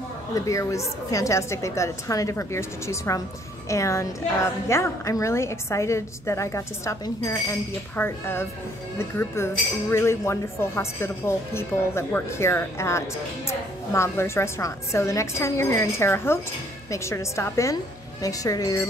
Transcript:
The beer was fantastic. They've got a ton of different beers to choose from. And yeah, I'm really excited that I got to stop in here and be a part of the group of really wonderful, hospitable people that work here at Moglers Restaurant. So the next time you're here in Terre Haute, make sure to stop in, make sure to